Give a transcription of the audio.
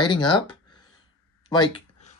Lighting up. Like,